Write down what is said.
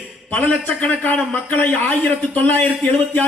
பல லட்சக்கணக்கான மக்களை 1976.